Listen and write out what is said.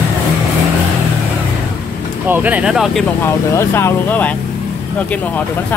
Ồ, cái này nó đo kim đồng hồ từ ở sau luôn các bạn, đo kim đồng hồ từ bánh sau.